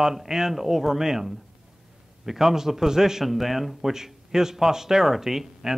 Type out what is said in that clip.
And over men, becomes the position then which his posterity and